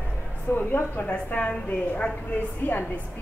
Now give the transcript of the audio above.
So you have to understand the accuracy and the speed.